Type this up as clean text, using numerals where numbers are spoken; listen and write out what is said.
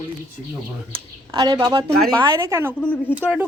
আরে বাবা, তুমি বাইরে কেন? তুমি ভিতরে।